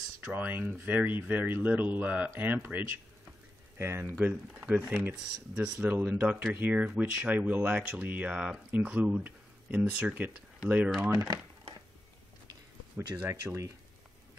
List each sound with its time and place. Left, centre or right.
0.2 s speech: right
4.2 s speech: centre
4.8 s speech: right
5.1 s speech: centre
5.8 s speech: right
11.0 s speech: right
12.9 s speech: right
13.3 s speech: right